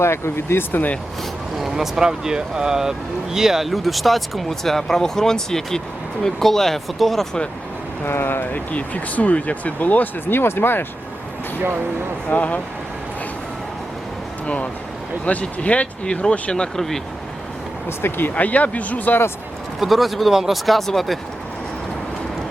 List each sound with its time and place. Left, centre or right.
0.0 s speech: left
0.7 s speech: left
1.5 s speech: centre
8.0 s speech: left
8.5 s speech: left
12.3 s speech: left
14.4 s speech: left; by 17.0 s centre
17.8 s speech: left
18.3 s speech: left
19.8 s speech: centre